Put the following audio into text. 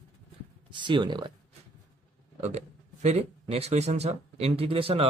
सी हुने भयो। ओके, फेरि नेक्स्ट क्वेसन छ, इन्टिग्रेसन।